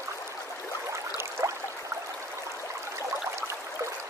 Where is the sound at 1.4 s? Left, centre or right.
Right.